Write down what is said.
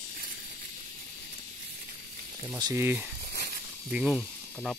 Saya masih bingung kenapa.